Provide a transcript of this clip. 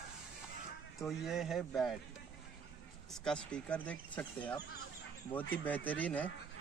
तो ये है बैट, इसका स्टिकर देख सकते हैं आप, बहुत ही बेहतरीन है।